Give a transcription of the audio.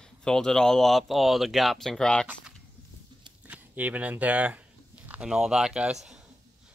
Filled it all up, all the gaps and cracks, even in there and all that, guys.